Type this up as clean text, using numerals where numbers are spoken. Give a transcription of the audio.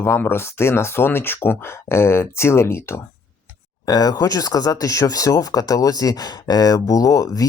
Вам рости на сонечку ціле літо. Хочу сказати, що всього в каталозі було